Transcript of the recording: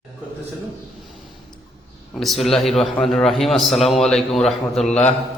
করতেছিল। বিসমিল্লাহির রহমানির রহিম। আসসালামু আলাইকুম রহমতুল্লাহ।